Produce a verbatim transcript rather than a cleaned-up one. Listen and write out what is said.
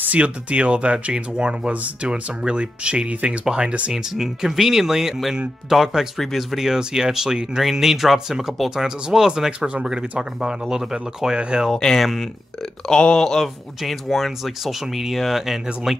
Sealed the deal that James Warren was doing some really shady things behind the scenes. And conveniently, in Dogpack's previous videos, he actually name drops him a couple of times, as well as the next person we're going to be talking about in a little bit, LaCoya Hill. And all of James Warren's like social media and his link